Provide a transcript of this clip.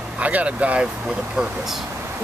I got to dive with a purpose.